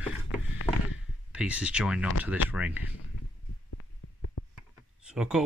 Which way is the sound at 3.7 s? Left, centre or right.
Left.